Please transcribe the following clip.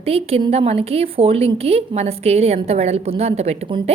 కింద మనకి ఫోల్డింగ్కి మన స్కేల్ ఎంత వెడల్పు ఉందో అంత పెట్టుకుంటే.